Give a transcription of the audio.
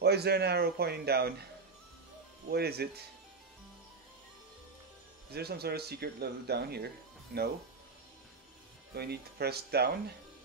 Why is there an arrow pointing down? What is it? Is there some sort of secret level down here? No. Do I need to press down?